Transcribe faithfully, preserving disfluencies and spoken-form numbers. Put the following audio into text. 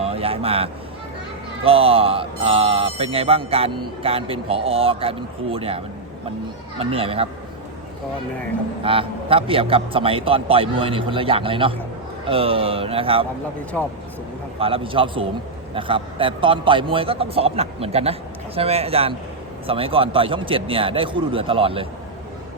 ย้ายมา ก็เอ่อเป็นไงบ้างการการเป็นผอการเป็นครูเนี่ยมันมันมันเหนื่อยไหมครับ ก็เหนื่อยครับ อ่ะถ้าเปรียบกับสมัยตอนต่อยมวยเนี่ยคนละอย่างเลยเนาะเออนะครับ ความรับผิดชอบสูงครับ ความรับผิดชอบสูงนะครับ แต่ตอนต่อยมวยก็ต้องซ้อมหนักเหมือนกันนะ ใช่ไหมอาจารย์สมัยก่อนต่อยช่องเจ็ดเนี่ยได้คู่ดูเดือดตลอดเลย